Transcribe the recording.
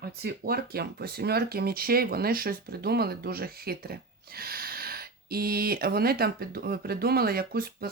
Оці орки по сімерки мечей, вони щось придумали дуже хитре. І вони там придумали якусь.